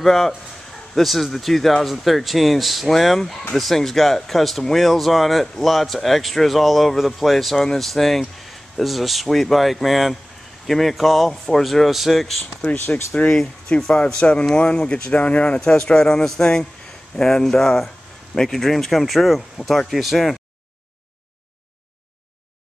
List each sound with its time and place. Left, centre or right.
0.0 s speech: centre
13.1 s speech: left
13.7 s speech: centre